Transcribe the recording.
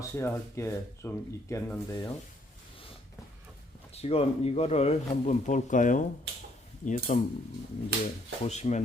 아셔야 할 게 좀 있겠는데요. 지금 이거를 한번 볼까요? 이게 좀 이제 보시면.